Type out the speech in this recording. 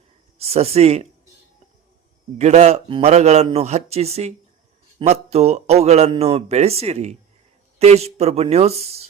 ಸಸಿ ಗಿಡ ಮರಗಳನ್ನು ಹಚ್ಚಿಸಿ ಮತ್ತು ಅವುಗಳನ್ನು ಬೆಳೆಸಿರಿ. ತೇಜ್ ಪ್ರಭು ನ್ಯೂಸ್.